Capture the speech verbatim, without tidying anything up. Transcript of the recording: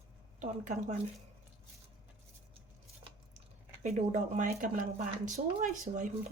ตอนกลางวัน ไปดูดอกไม้กำลังบานสวยสวยเ